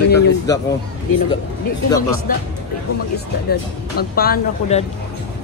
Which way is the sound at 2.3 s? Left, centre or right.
Left.